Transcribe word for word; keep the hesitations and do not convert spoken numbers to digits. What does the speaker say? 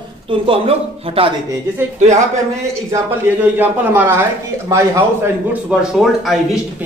तो उनको हम लोग हटा देते हैं। जैसे तो यहाँ पे हमने एग्जांपल लिया, जो एग्जांपल हमारा है कि my house and goods were sold I wished।